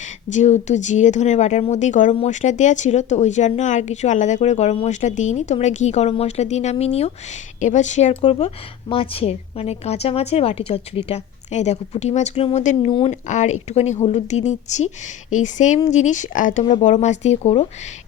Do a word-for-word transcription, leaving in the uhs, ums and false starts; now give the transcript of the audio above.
যেহেতু জিরে ধনে বাটার মধ্যেই গরম মশলা দেওয়া ছিল, তো ওই জন্য আর কিছু আলাদা করে গরম মশলা দিইনি। তোমরা ঘি গরম মশলা দিয়ে নামিয়ে নিও। এবার শেয়ার করব মাছের, মানে কাঁচা মাছের বাটি চচ্চড়িটা। এই দেখো, পুঁটি মাছগুলোর মধ্যে নুন আর একটুখানি হলুদ দিয়ে নিচ্ছি। এই সেম জিনিস তোমরা বড় মাছ দিয়ে করো।